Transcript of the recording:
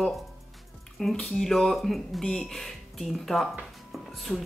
Un chilo di tinta sul